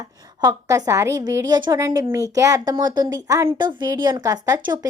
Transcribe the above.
ఒక్కసారి వీడియో చూడండి, మీకే అర్థమవుతుంది అంటూ వీడియోను కాస్త చూపి.